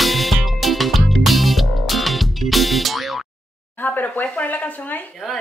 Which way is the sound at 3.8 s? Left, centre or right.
Left.